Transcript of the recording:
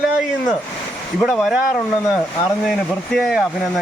ഇന്ന് ഇവിടെ വരാറുണ്ടെന്ന് അറിഞ്ഞതിന് പ്രത്യേക അഭിനന്ദനം.